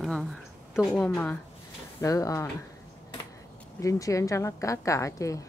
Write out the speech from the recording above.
Tuaj ua mas lawv ntsia ntsia ntsa laj kab kam ces.